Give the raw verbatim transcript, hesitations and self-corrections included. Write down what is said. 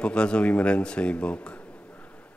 Pokazał im ręce i bok.